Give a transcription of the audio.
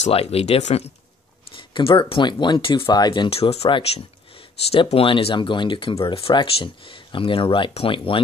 Slightly different. Convert 0.125 into a fraction. Step one is I'm going to convert a fraction. I'm going to write 0.1.